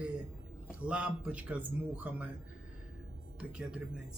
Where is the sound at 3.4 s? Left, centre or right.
Centre.